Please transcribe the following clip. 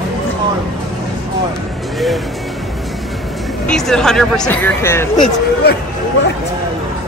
He's 100% your kid. What?